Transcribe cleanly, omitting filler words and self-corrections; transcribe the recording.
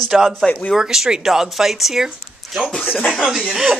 Dogfight. We orchestrate dog fights here. Don't put that on the internet.